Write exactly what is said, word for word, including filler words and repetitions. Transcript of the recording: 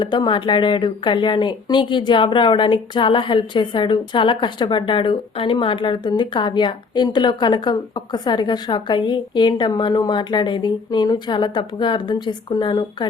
మాట్లాడాడు కళ్యాణే. నీకు ఈ జాబ్ రావడానికి చాలా హెల్ప్ చేశాడు, చాలా కష్టపడ్డాడు అని మాట్లాడుతుంది కావ్య. ఇంతలో కనకం ఒక్కసారిగా షాక్ అయ్యి, ఏంటమ్మా నువ్వు మాట్లాడేది? నేను చాలా తప్పుగా అర్థం చేసుకున్నాను.